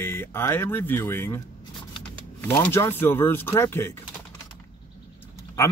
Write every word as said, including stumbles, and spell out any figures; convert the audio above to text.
I am reviewing Long John Silver's Crab Cake. I'm